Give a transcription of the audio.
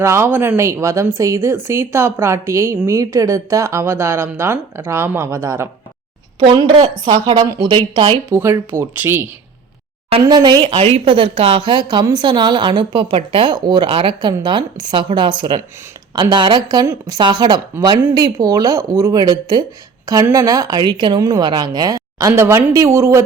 ராவணனை வதம் செய்து சீதா பிராட்டியை மீட்டெடுத்த அவதாரம்தான் ராம அவதாரம். பொன்ற சகடம் உதைத்தாய் புகழ் போற்றி. கண்ணனை அழிப்பதற்காக கம்சனால் அனுப்பப்பட்ட ஓர் அரக்கன்தான் சகடாசுரன். அந்த அரக்கன் சகடம் வண்டி போல உருவெடுத்து கண்ணனை அழிக்கணும்னு வராங்க. அந்த வண்டி உருவ.